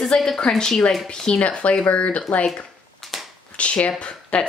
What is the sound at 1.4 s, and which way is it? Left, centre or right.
Speech, left.